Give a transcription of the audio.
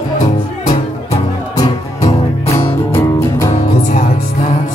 The taxman.